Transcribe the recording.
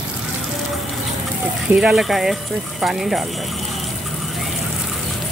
एक खीरा लगाया, इसमें पानी डाल दें।